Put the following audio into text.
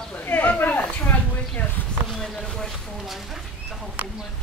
You might want to try and work out somewhere that it won't fall over. The whole thing won't.